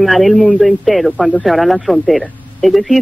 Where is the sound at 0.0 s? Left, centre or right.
Centre.